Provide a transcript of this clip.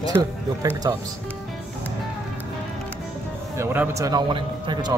Yo, Pankratops. Yeah, what happened to not wanting Pankratops?